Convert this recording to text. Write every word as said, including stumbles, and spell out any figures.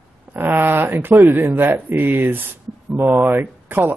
Uh, included in that is my collet.